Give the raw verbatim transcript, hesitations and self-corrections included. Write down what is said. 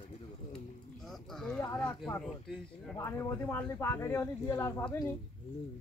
এই আর এক পাগল পানির মধ্যে মারলে পা গাড়ি হলে জিএল আর পাবেনি।